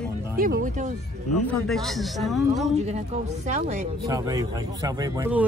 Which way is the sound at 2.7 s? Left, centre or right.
Right.